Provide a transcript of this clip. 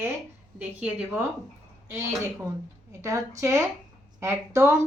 দেখিয়ে দেব। এই দেখুন, এটা হচ্ছে একদম।